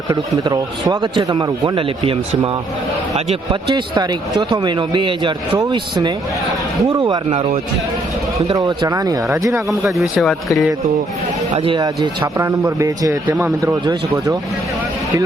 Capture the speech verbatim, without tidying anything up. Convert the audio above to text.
ખેડૂત મિત્રો, સ્વાગત છે તમારું ગોંડલ એપીએમસીમાં. આજે પચીસ તારીખ, ચોથો મહિનો, બે હજાર ચોવીસને ગુરુવારના રોજ મિત્રો, ચણાની હરાજીના કામકાજ વિશે વાત કરીએ તો આજે આજે છાપરા નંબર બે છે, તેમાં મિત્રો જોઈ શકો છો.